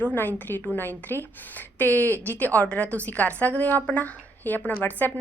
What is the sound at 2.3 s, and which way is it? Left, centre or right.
A woman's voice, left.